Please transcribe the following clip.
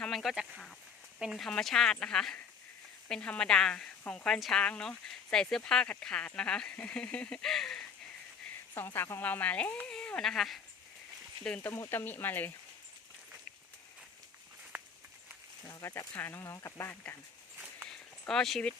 มันก็จะขาดเป็นธรรมชาตินะคะ เป็นธรรมดาของควานช้างเนาะใส่เสื้อผ้าขาดๆนะคะ สองสาวของเรามาแล้วนะคะ เดินตะมุตะมิมาเลย เราก็จะพาน้องๆกลับบ้านกัน ก็ชีวิต